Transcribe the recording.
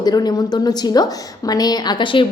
ওদেরও নেমন্তন্ন ছিল, মানে আকাশের।